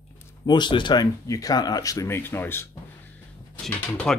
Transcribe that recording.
Most of the time you can't actually make noise. So you can plug